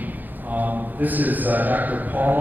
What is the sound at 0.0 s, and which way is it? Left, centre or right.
A man's voice, right.